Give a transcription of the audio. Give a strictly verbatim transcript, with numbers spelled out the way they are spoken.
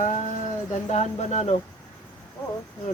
Ah, dandahan ba na, no? Oo.